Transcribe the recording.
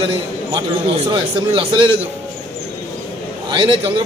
అని మాట్లాడాల్సిన అవసరం అసెంబ్లీలో అసలే లేదు. ఆయనే చంద్రబాబు.